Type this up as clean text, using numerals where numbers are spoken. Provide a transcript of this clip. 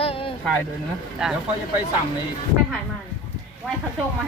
ถ่ายด้วยนะ เดี๋ยวค่อยจะไปสั่งใน ไปถ่ายมา ไว้เขาส่งมา